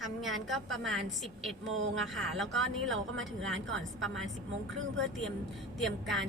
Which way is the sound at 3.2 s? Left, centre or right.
Centre.